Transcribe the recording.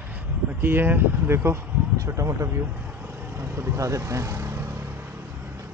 बाकी ये है देखो छोटा मोटा व्यू आपको दिखा देते हैं।